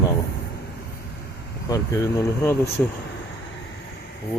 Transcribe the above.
Динамо. У Харкові 0 градусів.